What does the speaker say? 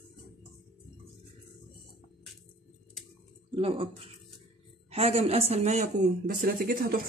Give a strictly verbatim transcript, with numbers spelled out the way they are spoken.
الله أكبر، حاجة من أسهل ما يكون، بس نتيجتها تحفة.